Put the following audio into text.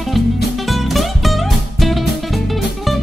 (no speech)